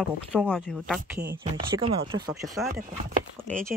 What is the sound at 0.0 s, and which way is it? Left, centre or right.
Speech, centre.